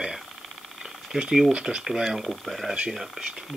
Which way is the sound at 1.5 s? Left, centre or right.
Centre.